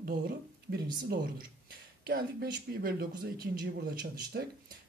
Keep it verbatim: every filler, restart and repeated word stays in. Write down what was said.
Doğru. Birincisi doğrudur. Geldik beş pi bölü dokuza, ikinciyi burada çalıştık.